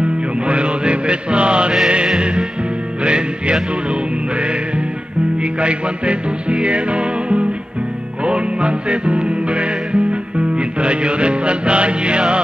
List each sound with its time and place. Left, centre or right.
0.5 s mantra: right
3.0 s music: right
5.6 s music: right